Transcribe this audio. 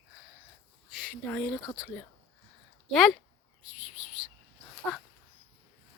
Şu daha yeni katılıyor. Gel. Pis, pis, pis, pis. Ah.